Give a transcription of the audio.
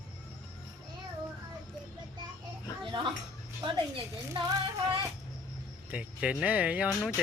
Ces neb yog hnub ces.